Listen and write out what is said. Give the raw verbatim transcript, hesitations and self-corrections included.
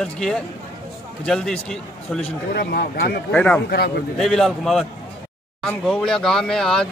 दर्ज की है कि जल्दी इसकी सॉल्यूशन करें। नाम देवीलाल कुमावत। हम गोवलिया गांव में आज।